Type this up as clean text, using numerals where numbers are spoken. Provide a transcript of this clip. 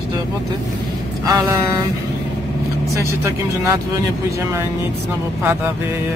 Do roboty, ale w sensie takim, że na dwór nie pójdziemy nic, no bo pada, wieje.